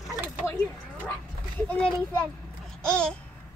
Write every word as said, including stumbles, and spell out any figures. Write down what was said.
Boy, he's a rat. And then he said, eh.